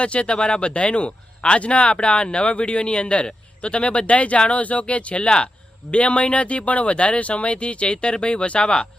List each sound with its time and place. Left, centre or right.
0.0 s speech: left
8.6 s speech: left